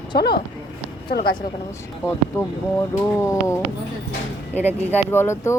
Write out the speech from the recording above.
চলো চলো গাছের ওখানে বসি। কত বড়, এটা কি গাছ বলো তো?